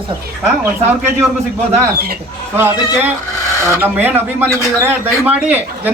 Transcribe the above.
1,000 ಕೆಜಿವರೆಗೂ ಸಿಗ್ಬೋದಾ? ಸೊ ಅದಕ್ಕೆ ನಮ್ಮ ಏನು ಅಭಿಮಾನಿಗಳಿದ್ದಾರೆ, ದಯಮಾಡಿ.